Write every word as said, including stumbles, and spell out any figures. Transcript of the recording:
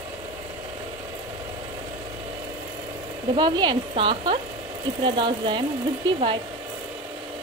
Добавляем сахар и продолжаем взбивать.